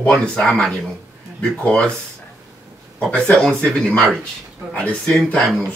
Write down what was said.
Ɔbɔ ne saa amane no because ɔpɛ sɛ ɔnsave ne marriage. At the same time no.